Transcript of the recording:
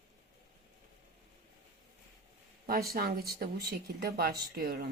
Başlangıçta bu şekilde başlıyorum.